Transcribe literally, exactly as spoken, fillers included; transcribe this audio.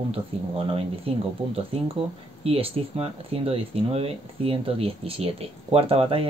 punto cinco, noventa y cinco punto cinco y Stigma ciento diecinueve ciento diecisiete. Cuarta batalla.